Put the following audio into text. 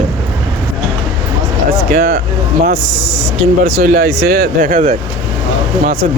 আজকে মাছ কিনবার চলে আইছে, দেখা যাক মাছের।